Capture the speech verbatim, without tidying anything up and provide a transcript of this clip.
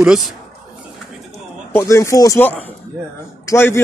Orders. But they enforce what? Yeah. Driving.